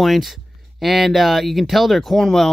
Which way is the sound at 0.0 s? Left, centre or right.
Centre.